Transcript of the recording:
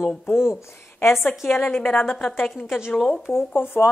Low pull, essa aqui ela é liberada para técnica de low pull, conforme